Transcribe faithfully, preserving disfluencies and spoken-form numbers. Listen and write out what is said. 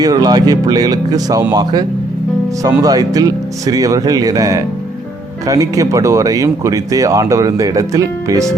சிறியவர்களாகிய பிள்ளைகளுக்கு சமமாக சமுதாயத்தில் சிறியவர்கள் என கணிக்கப்படுவோரையும் குறித்தே ஆண்டவர் இந்த இடத்தில் பேசுகிறார்.